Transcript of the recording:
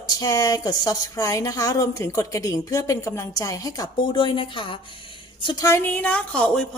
แชร์ กด subscribe นะคะ รวมถึงกดกระดิ่งเพื่อเป็นกำลังใจให้กับปู้ด้วยนะคะ สุดท้ายนี้นะ ขออวยพ